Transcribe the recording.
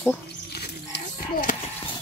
Ko.